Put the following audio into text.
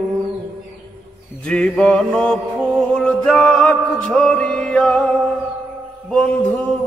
জীবন ফুল যাক ঝরিয়া বন্ধু।